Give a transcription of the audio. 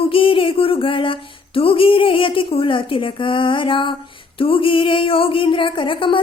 ತೂಗಿರೆ ಗುರುಗಳ ತೂಗಿರೆ ಯತಿ ಕುಲ ತಿಲಕರ, ತೂಗಿರೆ ಯೋಗೀಂದ್ರ ಕರಕಮಲ.